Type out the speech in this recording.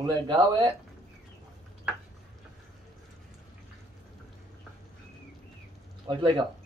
O legal é... Olha que legal.